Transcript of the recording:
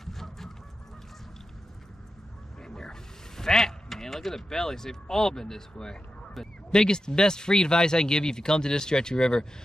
And they're fat, man. Look at the bellies. They've all been this way. But biggest and best free advice I can give you if you come to this stretch of river,